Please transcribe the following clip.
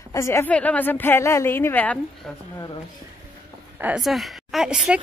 Altså, jeg føler mig som Palle alene i verden. Ja, sådan er det også. Altså, ej, slik.